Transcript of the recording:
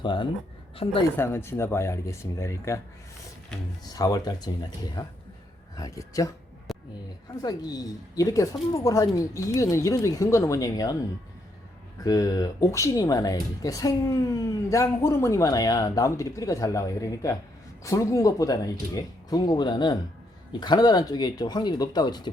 또한 한 달 이상은 지나봐야 알겠습니다. 그러니까 한 4월 달쯤이나 돼야 알겠죠? 예, 항상 이렇게 삽목을 한 이유는 이론적인 근거는 뭐냐면 그 옥신이 많아야지. 그러니까 생장 호르몬이 많아야 나무들이 뿌리가 잘 나와요. 그러니까 굵은 것보다는 이쪽에 굵은 것보다는 이 가느다란 쪽에 좀 확률이 높다고 진짜.